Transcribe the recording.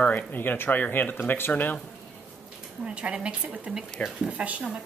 All right, are you going to try your hand at the mixer now? I'm going to try to mix it with the professional mixer.